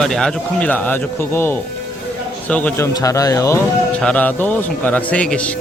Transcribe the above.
알이 아주 큽니다. 아주 크고 속은 좀 자라요. 자라도 손가락 3개씩.